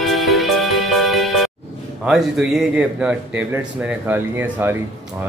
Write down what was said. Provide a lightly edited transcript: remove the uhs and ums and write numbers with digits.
हाँ जी, तो ये कि अपना टेबलेट्स मैंने खा ली हैं सारी।